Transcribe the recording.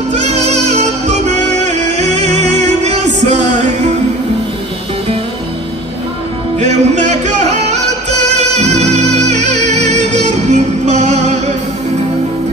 Tanto bene assai, è una che dormo mai.